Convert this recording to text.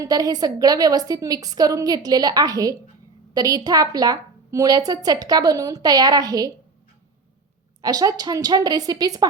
नंतर हे सगळं व्यवस्थित मिक्स करून घेतलेलं आहे. तर इथं आपला मुळ्याचा चटका बनवून तयार आहे. अशा छान छान रेसिपीज.